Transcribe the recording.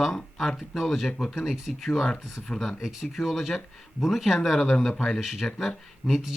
Artık ne olacak bakın, eksi q artı sıfırdan eksi q olacak. Bunu kendi aralarında paylaşacaklar. Netice